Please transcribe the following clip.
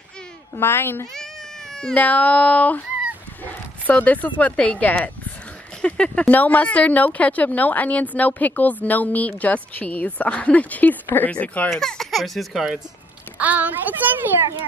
Mine. No. So this is what they get. No mustard, no ketchup, no onions, no pickles, no meat, just cheese on the cheeseburger. Where's the cards? Where's his cards? It's in here.